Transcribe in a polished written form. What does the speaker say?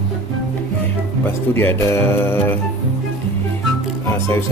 Lepas tu dia ada sayur.